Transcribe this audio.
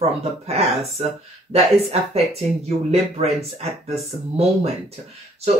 From the past that is affecting you Librans at this moment. So